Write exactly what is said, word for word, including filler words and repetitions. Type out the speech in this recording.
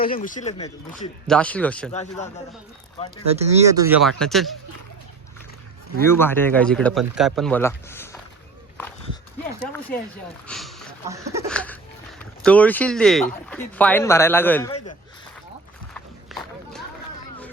घुशीलच नाही तू घुशील. जाशील घोषण. जाशील, जा, जा, जा. नाही तर मी येतो तुझ्या वाटणं. चल, व्ह्यू भारी आहे काय इकडे पण, काय पण बोला. तोडशील ते, फाईन भरायला लागल.